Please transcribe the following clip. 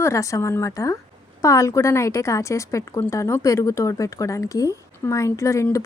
రసం అనమాట. పాలు కూడా నైటే కాచేసి పెట్టుకుంటాను పెరుగు తోడు పెట్టుకోవడానికి. మా ఇంట్లో రెండు.